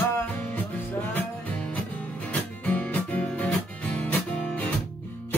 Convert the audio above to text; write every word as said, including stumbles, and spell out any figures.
By your side.